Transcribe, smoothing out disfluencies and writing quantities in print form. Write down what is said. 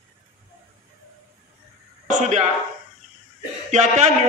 असू द्या, त्या त्या.